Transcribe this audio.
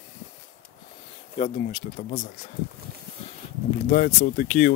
Я думаю, что это базальт. Наблюдаются вот такие